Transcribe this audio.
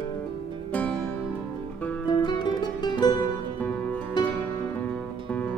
(no speech)